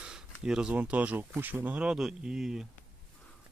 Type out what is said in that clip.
І розвантажив кущ винограду і.